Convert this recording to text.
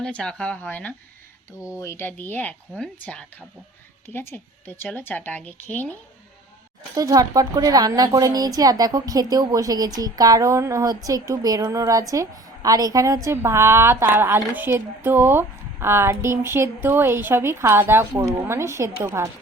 চা খাওয়া হয় না, তো এটা দিয়ে এখন চা খাবো, ঠিক আছে? তো চলো চাটা আগে খেয়ে নিই। তো ঝটপট করে রান্না করে নিয়েছি, আর দেখো খেতেও বসে গেছি, কারণ হচ্ছে একটু বেরোনোর আছে। আর এখানে হচ্ছে ভাত আর আলু সেদ্ধ আর ডিম সেদ্ধ এইসবই খাওয়া দাওয়া করবো, মানে সেদ্ধ ভাত।